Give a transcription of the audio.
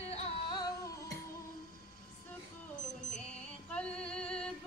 आऊं, सुकून क़ल्ब।